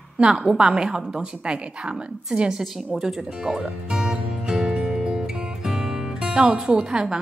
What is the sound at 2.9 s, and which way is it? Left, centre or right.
Music, centre.